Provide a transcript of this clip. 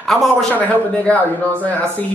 I'm always trying to help a nigga out, you know what I'm saying? I see he